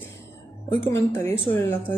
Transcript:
Hoy comentaré sobre la